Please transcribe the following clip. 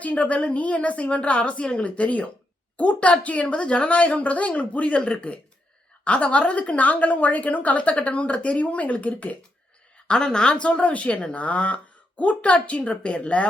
பேர்ல நீ என்ன செய்வன்ற அரசியல் எங்களுக்கு தெரியும். கூட்டாட்சி என்பது ஜனநாயகம்ன்றது எங்களுக்கு புரிதல் இருக்கு. அதை வர்றதுக்கு நாங்களும் உழைக்கணும், களத்தை கட்டணுன்ற தெரிவும் எங்களுக்கு இருக்கு. ஆனா நான் சொல்ற விஷயம் என்னன்னா, கூட்டாட்சின்ற பேர்ல